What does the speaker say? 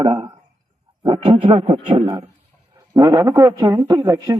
రక్షించడానికి వచ్చి ఉన్నారు. మీరు అనుకోవచ్చు, ఏంటి రక్షించ.